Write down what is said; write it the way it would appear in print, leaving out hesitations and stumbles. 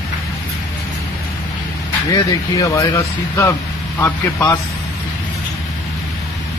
ये देखिए अब आएगा सीधा आपके पास।